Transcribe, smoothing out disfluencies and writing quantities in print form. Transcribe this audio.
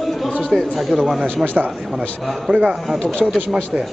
そして先ほどご案内しました山梨、これが特徴としまして。